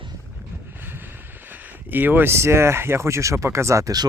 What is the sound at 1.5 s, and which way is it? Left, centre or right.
Speech, right.